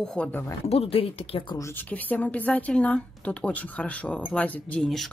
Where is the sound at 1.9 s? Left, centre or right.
Centre.